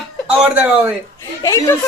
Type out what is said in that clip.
আবার দেখা হবে। এইটুকু।